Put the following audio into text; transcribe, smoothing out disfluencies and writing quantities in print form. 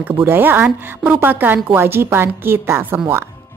Kebudayaan merupakan kewajiban kita semua.